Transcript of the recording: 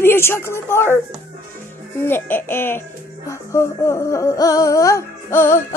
Me a chocolate bar.